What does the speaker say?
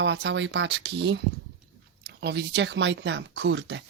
Całej paczki. O, widzicie, chmajtnęłam, kurde.